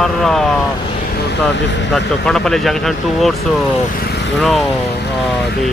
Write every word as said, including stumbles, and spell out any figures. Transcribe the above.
Uh, this that Kondapalli junction towards uh, you know uh, the.